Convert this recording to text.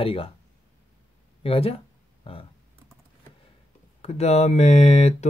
다리가. 이거죠? 그 다음에 또.